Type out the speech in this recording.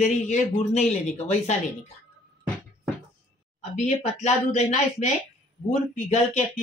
के लिए गुड़ नहीं लेने का, वैसा लेने का। अभी ये पतला दूध है ना, इसमें गुड़ पिघल के।